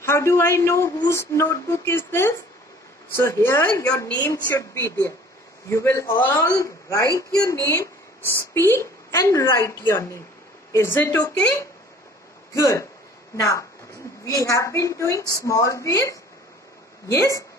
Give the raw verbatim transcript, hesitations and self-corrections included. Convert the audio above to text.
How do I know whose notebook is this? So here your name should be there. You will all write your name, speak and write your name. Is it okay? Good. Now, we have been doing small waves. Yes.